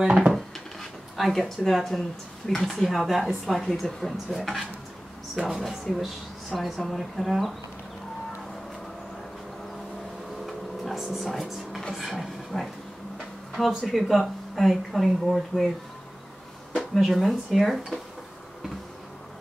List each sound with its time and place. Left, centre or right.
0.0 s a sound: centre
0.3 s dishes: centre
1.6 s a woman's voice: centre
10.4 s a sound: centre
13.5 s a woman's voice: centre
16.7 s a woman's voice: centre